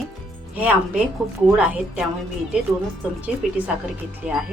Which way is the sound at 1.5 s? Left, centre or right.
Centre.